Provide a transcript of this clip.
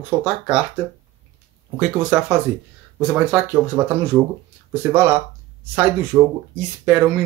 Soltar a carta, o que que você vai fazer? Você vai entrar aqui, ó, você vai estar no jogo, você vai lá, sai do jogo e espera um minuto.